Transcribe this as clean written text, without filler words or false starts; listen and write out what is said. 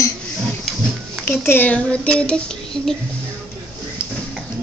Get to do the candy.